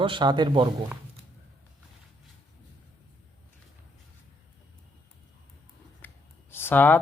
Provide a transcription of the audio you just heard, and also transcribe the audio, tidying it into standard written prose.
7-এর বর্গ, 7।